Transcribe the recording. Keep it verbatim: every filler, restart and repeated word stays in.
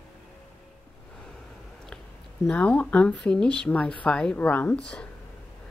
Now I'm finished my five rounds.